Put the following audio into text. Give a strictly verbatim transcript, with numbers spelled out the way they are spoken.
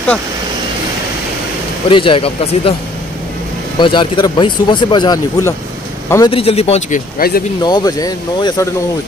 और ये जाएगा आपका सीधा बाजार की तरफ। भाई सुबह से बाजार नहीं खुला, हम इतनी जल्दी पहुंच गए। गाइस अभी नौ बजे, नौ या साढ़े नौ।